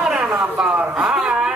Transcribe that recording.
I don't know about her.